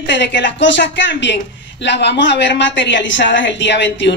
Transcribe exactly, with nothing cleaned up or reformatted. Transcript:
De que las cosas cambien, las vamos a ver materializadas el día veintiuno.